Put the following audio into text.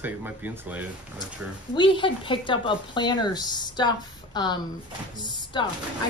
It might be insulated, I'm not sure. We had picked up a planter stuff. I